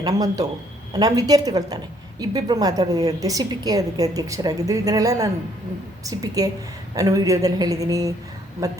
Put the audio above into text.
ನಮ್ಮಂಥವು ನಮ್ಮ ವಿದ್ಯಾರ್ಥಿಗಳು ತಾನೆ, ಇಬ್ಬಿಬ್ಬರು ಮಾತಾಡೋದಿರುತ್ತೆ. CPK ಅದಕ್ಕೆ ಅಧ್ಯಕ್ಷರಾಗಿದ್ದರು. ಇದನ್ನೆಲ್ಲ ನಾನು CPK ಅನ್ನೋ ವೀಡಿಯೋದಲ್ಲಿ ಹೇಳಿದ್ದೀನಿ. ಮತ್ತು.